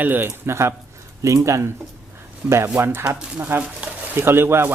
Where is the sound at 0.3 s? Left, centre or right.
Right.